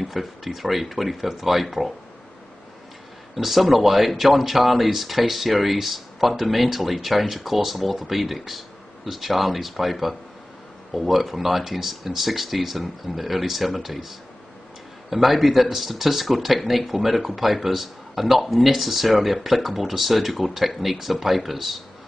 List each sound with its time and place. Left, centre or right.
0.0 s speech: centre
3.3 s speech: centre